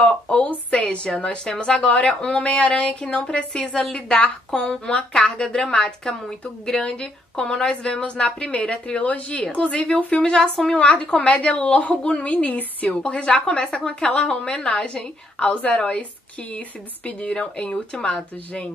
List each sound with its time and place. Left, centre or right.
0.0 s speech: left
0.5 s a woman's voice: left
10.4 s a woman's voice: centre; by 13.2 s left
13.2 s a woman's voice: left
15.3 s a woman's voice: left